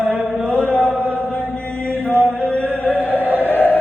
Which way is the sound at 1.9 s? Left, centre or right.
Right.